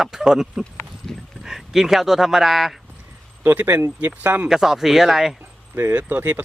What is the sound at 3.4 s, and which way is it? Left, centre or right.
Speech, right.